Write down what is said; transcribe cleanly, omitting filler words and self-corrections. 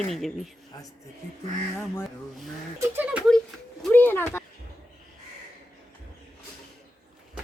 নিয়ে যাবি। আজ থেকে তুমি আমার। পিছনে ঘুরিয়ে না।